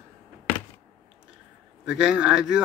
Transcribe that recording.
The game I do